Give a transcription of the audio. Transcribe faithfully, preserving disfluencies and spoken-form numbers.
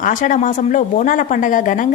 ఆషాఢ మాసంలో బోనాల పండగ ఘనంగా.